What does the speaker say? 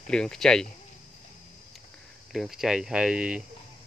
លឿងខ្ចីលឿងខ្ចីហើយ។